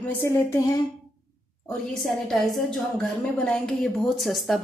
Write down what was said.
में से लेते हैं। और ये सैनिटाइज़र जो हम घर में बनाएंगे ये बहुत सस्ता।